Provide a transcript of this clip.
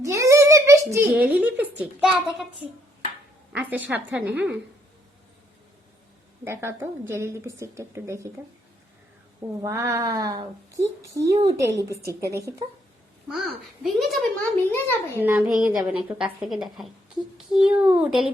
Jelly lipstick. Jelly lipstick দেখাচ্ছি। আচ্ছা সাবধানে, হ্যাঁ দেখাও তো জেলি লিপস্টিকটা একটু দেখি তো। ওয়াও কি কিউট এই লিপস্টিকটা, দেখি তো। মা ভেঙে যাবে, মা ভেঙে যাবে। না ভেঙে যাবে না, একটু কাছ থেকে দেখাই। কি কিউট এই।